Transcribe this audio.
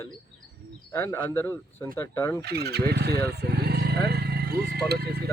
And అందరూ సొంత టర్న్కి wait చేయాల్సింది and rules follow చేసి.